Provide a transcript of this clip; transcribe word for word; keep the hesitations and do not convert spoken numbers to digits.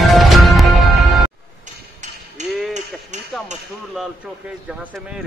ये कश्मीर का मशहूर लाल चौक है, जहाँ से मैं।